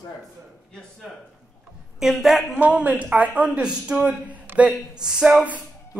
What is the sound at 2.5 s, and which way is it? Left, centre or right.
Speech, right.